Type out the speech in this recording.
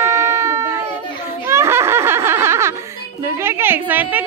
Dugay kay excited.